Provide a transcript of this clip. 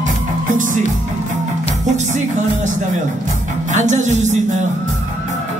혹시 가능하시다면 앉아주실 수 있나요?